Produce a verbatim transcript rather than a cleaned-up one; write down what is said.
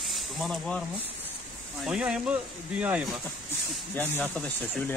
Dumana var mı? Konya'yı mı, dünyayı mı? Yani arkadaşlar şöyle.